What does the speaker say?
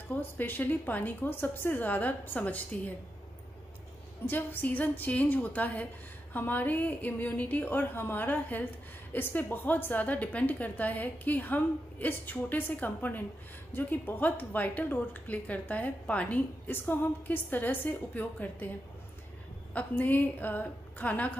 को, स्पेशली पानी को सबसे ज़्यादा समझती है। जब सीज़न चेंज होता है, हमारी इम्यूनिटी और हमारा हेल्थ इस पे बहुत ज़्यादा डिपेंड करता है कि हम इस छोटे से कंपोनेंट जो कि बहुत vital role play करता है पानी, इसको हम किस तरह से उपयोग करते हैं अपने खाना।